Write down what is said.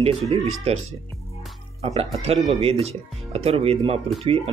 ઊંડે સુધી વિસ્તરશે. આપણા અથર્વ વેદ છે, અથર્વ વેદમાં પૃથ્વી.